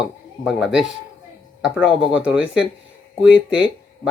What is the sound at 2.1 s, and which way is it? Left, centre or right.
Speech, centre.